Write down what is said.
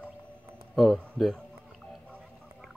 Oh, there.